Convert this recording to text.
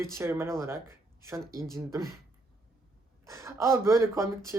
Bir çevirmen olarak şu an incindim. Ama böyle komik.